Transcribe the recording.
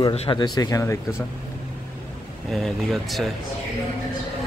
পুরোটা সাজাইছে এখানে দেখতেছেন। এদিকে হচ্ছে।